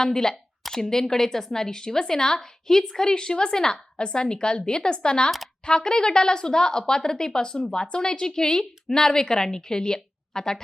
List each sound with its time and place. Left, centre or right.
0.0 s a woman's voice: centre